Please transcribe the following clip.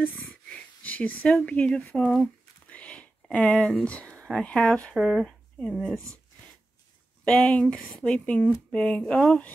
She's so beautiful. And I have her in this bag, sleeping bag. Oh,